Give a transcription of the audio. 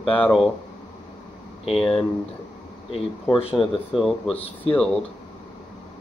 Battle, and a portion of the field was filled.